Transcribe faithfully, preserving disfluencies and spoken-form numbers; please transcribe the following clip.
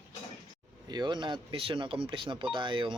Yun, at mission accomplished na po tayo.